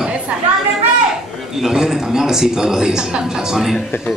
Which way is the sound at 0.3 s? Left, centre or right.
Right.